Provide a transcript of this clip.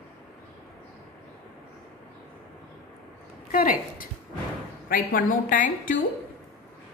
Correct. Write one more time. 2.